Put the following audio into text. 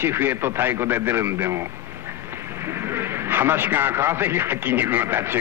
笛と太鼓で出るんでも話が川崎が筋肉が立ち。